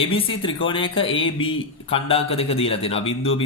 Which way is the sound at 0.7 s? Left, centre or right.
Centre.